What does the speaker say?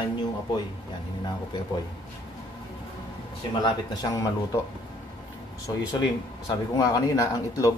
Yung apoy. Yan, hininaan ko po yung apoy. Kasi malapit na siyang maluto. So usually, sabi ko nga kanina, ang itlog,